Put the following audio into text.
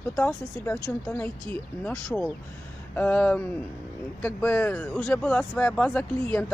Пытался себя в чем-то найти, нашел. Как бы уже была своя база клиентов.